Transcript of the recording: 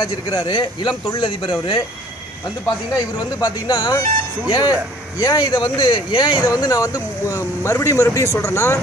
இருக்கிறாரு, இளம் தொழிலதிபர். அவர் வந்து பார்த்தீங்கன்னா, இவர் வந்து பார்த்தீங்கன்னா ஏன் இதை வந்து நான் வந்து மறுபடியும் மறுபடியும் சொல்கிறேன்னா,